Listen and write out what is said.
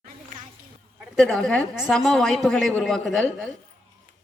அடுத்ததாக சம வாய்ப்புகளை உருவாக்குதல்.